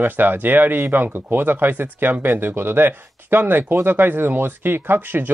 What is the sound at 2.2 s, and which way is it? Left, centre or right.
Speech, right.